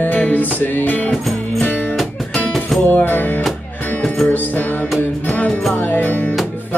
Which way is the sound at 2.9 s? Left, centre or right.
Left.